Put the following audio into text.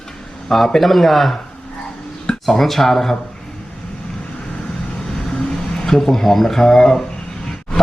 เป็นน้ำมันงา2ช้อนชานะครับ เพิ่มความหอมนะครับ